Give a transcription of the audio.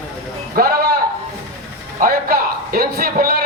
గౌరవ ఆ యొక్క ఎన్సి పుల్లారెడ్డి.